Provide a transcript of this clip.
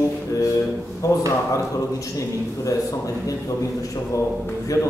Poza archeologicznymi, które są ewidentnie objętościowo wiodą.